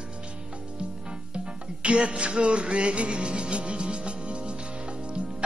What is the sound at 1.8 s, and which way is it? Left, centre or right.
Music, right.